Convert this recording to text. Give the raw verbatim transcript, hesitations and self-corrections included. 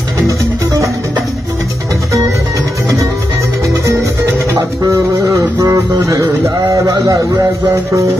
Àpẹẹrẹ gómìnà lábàgà yá jẹ́ pé.